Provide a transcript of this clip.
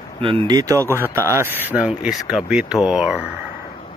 Nandito ako sa taas ng excavator.